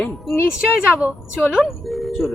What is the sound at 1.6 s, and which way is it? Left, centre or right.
Speech, centre.